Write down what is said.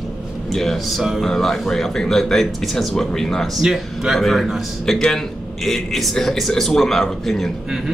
Yeah. So light grey. I think it tends to work really nice. Yeah, very, very nice. Again, it's all a matter of opinion.